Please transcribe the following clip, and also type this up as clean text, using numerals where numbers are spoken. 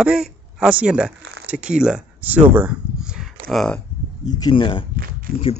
Hacienda Tequila Silver. You can.